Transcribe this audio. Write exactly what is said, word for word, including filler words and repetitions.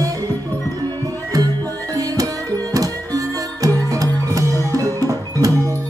(no speech)